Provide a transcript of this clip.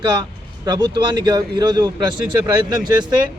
ప్రభుత్వాన్ని ఈరోజు ప్రశ్నించే ప్రయత్నం చేస్తే.